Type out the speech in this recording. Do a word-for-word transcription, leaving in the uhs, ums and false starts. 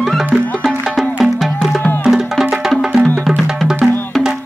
(no speech)